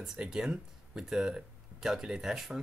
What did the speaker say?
Again with the calculate hash function.